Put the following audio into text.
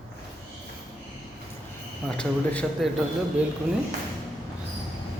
Master বেডের সাথে এটা হলো বেলকনি।